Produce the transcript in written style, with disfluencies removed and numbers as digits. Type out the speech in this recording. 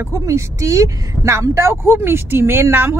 খুব মিষ্টি, নামটাও খুব মিষ্টি। মেয়ের নাম।